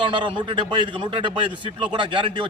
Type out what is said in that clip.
ఉన్నారు. 175కి 175 సీట్లు కూడా గ్యారంటీ.